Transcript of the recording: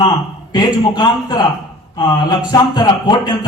Page ಮುಖಾಂತರ ಲಕ್ಷಾಂತರ ಕೋಟ್ಯಂತರ.